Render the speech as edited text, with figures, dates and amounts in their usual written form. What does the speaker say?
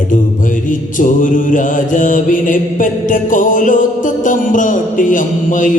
ഭരിച്ചോരു രാജാവിനെ പെറ്റ കോലോത്ത് തമ്പ്രാട്ടി അമ്മയും.